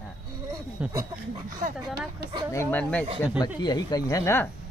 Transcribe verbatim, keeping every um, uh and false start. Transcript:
नहीं, मन में बच्ची यही कही है ना।